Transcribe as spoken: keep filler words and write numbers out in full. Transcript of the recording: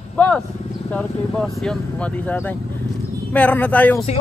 Boss! Shoutout kay boss, yun, pumati sa atin. Meron na tayong si